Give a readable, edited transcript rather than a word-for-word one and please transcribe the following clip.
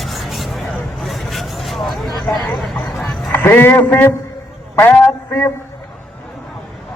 40 80.